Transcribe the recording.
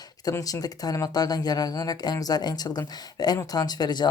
Kitabın içindeki talimatlardan yararlanarak en güzel, en çılgın ve en utanç verici.